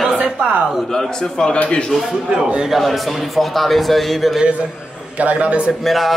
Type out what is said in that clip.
Você fala. Cuidado que você fala, gaguejou, fudeu. E aí, galera, estamos de Fortaleza aí, beleza? Quero agradecer primeiro.